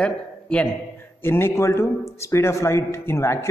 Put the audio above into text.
N equal to speed of light in vacuum.